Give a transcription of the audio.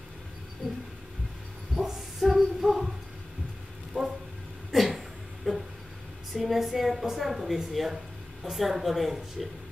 お散歩。すいません、お散歩ですよ。お散歩練習。